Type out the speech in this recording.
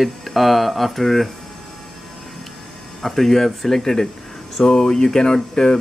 It after you have selected it, so you cannot